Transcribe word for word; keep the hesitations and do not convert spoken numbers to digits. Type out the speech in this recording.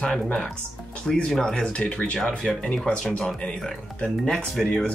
Time in Max. Please do not hesitate to reach out if you have any questions on anything. The next video is